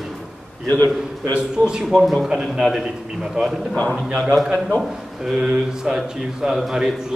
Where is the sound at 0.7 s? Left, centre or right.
Left.